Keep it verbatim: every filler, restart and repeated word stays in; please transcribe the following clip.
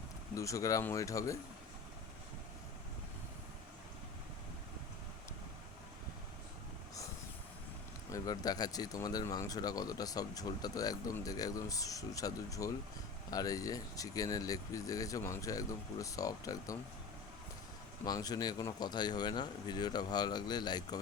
দুশো গ্রাম ওয়েট হবে। এবার দেখাচ্ছি তোমাদের মাংসটা কতটা সব, ঝোলটা তো একদম দেখে একদম সুস্বাদু ঝোল। আর এই যে চিকেনের লেগ পিস দেখেছো, মাংস একদম পুরো সফট একদম। মাংস নিয়ে কোনো কথাই হবে না। ভিডিওটা ভালো লাগলে লাইক, কমেন্ট।